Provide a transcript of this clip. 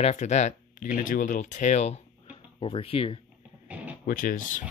Right after that, you're going to do a little tail over here, which is